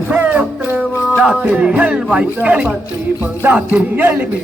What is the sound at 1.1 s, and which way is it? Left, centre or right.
Music, centre.